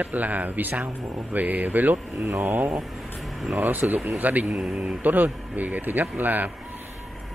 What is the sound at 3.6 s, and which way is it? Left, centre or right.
Speech, right.